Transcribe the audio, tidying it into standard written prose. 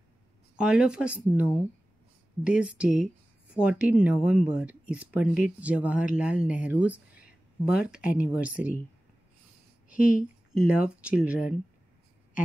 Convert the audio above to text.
All of us know this day, 14 November, is Pandit Jawaharlal Nehru's birth anniversary. He loved children.